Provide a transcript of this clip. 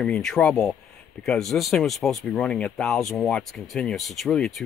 To be in trouble because this thing was supposed to be running 1,000 watts continuous. It's really a